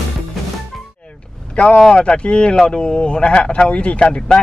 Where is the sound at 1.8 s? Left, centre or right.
Centre.